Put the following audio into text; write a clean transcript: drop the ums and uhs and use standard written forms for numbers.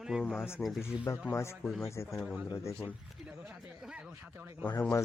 কোনো মাছ নেই, বেশিরভাগ মাছ কই মাছ এখানে বন্ধুরা। দেখুন অনেক মাছ।